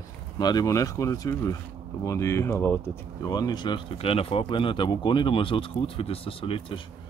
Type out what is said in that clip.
Nein, die waren echt gar nicht so übel. Da waren die Unerwartet. Die waren nicht schlecht. Der kleine Vorbrenner, der war gar nicht einmal so gut, für das das so letzte ist.